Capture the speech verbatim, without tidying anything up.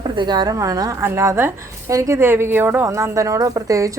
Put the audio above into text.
പ്രതികാരമാണ്. അല്ലാതെ എനിക്ക് ദേവികയോടോ നന്ദനോടോ പ്രത്യേകിച്ച്.